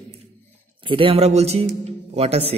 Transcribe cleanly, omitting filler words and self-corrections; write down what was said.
এটাই আমরা বলছি ওয়াটারশেড।